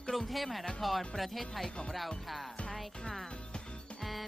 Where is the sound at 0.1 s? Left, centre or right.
Centre.